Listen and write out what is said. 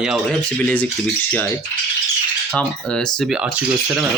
Yavru. Hepsi bilezikli bir kişiye ait. Tam size bir açı gösteremedim.